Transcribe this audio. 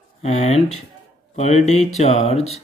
And per day charge.